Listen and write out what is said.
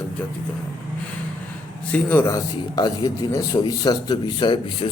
জাতিকা হন। সিংহ রাশি, আজকের দিনে শরীর স্বাস্থ্য বিষয়ে বিশেষ।